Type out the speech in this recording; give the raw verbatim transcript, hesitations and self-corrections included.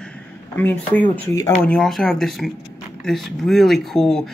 I mean, free retreat. Oh, and you also have this, this really cool.